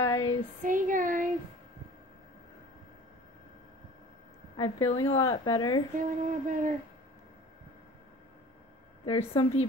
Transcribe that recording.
Guys. Hey guys. I'm feeling a lot better. Feeling a lot better. There's some people.